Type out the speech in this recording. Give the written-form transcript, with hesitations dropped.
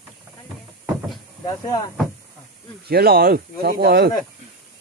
Siav los, txhob quaj.